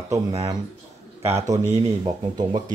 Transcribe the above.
ต้มน้ำ กาตัวนี้นี่บอกตรงๆว่ากิน